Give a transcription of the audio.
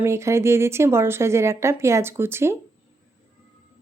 আমি এখানে দিয়ে দিচ্ছি বড় সাইজের একটা পেঁয়াজ কুচি।